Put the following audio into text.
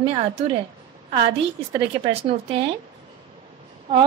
में आतुर है आदि इस तरह के प्रश्न उठते हैं। और।